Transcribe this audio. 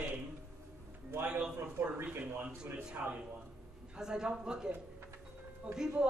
Name, why go from a Puerto Rican one to an Italian one? Because I don't look it. Well, people